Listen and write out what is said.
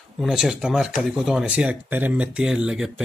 Una certa marca di cotone sia per MTL che